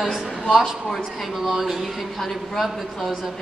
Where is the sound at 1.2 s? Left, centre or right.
Centre.